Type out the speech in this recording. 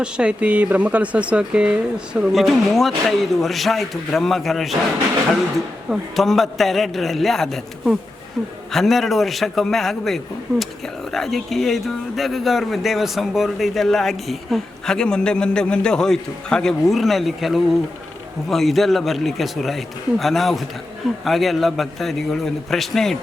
ವರ್ಷ ಆಯಿತು ಈ ಬ್ರಹ್ಮಕಲಶೋತ್ಸವಕ್ಕೆ ಶುರು? ಇದು 35 ವರ್ಷ ಆಯಿತು ಬ್ರಹ್ಮಕಲಶ ಹಳುದು. 92ರಲ್ಲಿ ಆದದ್ದು. 12 ವರ್ಷಕ್ಕೊಮ್ಮೆ ಆಗಬೇಕು. ಕೆಲವು ರಾಜಕೀಯ ಇದು ಗೌರ್ಮೆಂಟ್ ದೇವಸ್ವಂ ಬೋರ್ಡ್ ಇದೆಲ್ಲ ಆಗಿ ಹಾಗೆ ಮುಂದೆ ಮುಂದೆ ಮುಂದೆ ಹೋಯಿತು. ಹಾಗೆ ಊರಿನಲ್ಲಿ ಕೆಲವು ಇದೆಲ್ಲ ಬರಲಿಕ್ಕೆ ಶುರುವಾಯಿತು, ಅನಾಹುತ. ಹಾಗೆಲ್ಲ ಭಕ್ತಾದಿಗಳು ಒಂದು ಪ್ರಶ್ನೆ ಇಟ್ಟು.